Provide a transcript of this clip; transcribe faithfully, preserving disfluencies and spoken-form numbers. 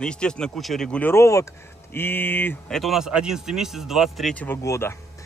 Естественно, куча регулировок. И это у нас одиннадцатый месяц двадцать третьего года.